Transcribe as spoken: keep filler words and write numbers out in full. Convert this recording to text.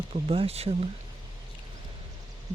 Побачила.